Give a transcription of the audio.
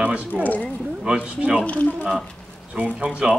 관람하시고 도와주십시오. 좋은 평점.